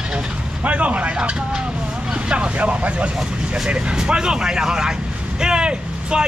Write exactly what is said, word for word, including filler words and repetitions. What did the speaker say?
我讲来啦，等我一下无，歹势，我是我处理一下这个。我讲来啦，吼来，彼个。